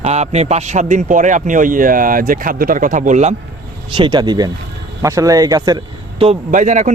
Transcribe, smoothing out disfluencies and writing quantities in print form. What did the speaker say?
আপনি 5-7 দিন পরে আপনি ওই যে খাদ্যটার কথা বললাম সেইটা দিবেন। মাশাআল্লাহ এই গাছের তো ভাইজান এখন।